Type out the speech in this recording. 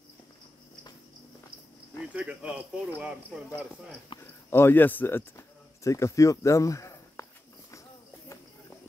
We can take a photo out in front of by the sign. Oh yes, take a few of them.